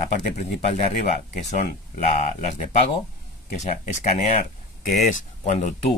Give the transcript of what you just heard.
La parte principal de arriba, que son las de pago, que sea escanear, que es cuando tú